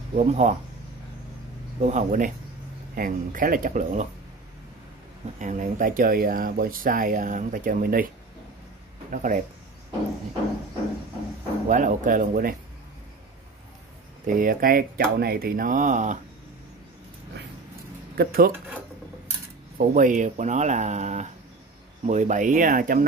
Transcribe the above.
Gốm hòn, gốm hòn của anh em, hàng khá là chất lượng luôn. Hàng này chúng ta chơi bonsai, chúng ta chơi mini rất là đẹp, quá là ok luôn của anh em. Thì cái chậu này thì nó kích thước phủ bì của nó là 17.5.